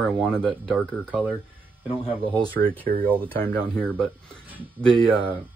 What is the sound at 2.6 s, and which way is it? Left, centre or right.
Speech, right.